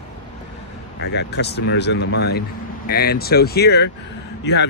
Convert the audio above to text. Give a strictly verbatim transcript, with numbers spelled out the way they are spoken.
I got customers in the mine. And so here you have